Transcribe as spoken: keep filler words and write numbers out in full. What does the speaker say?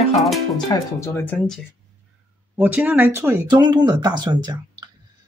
好，土菜土粥的珍姐，我今天来做一中东的大蒜酱。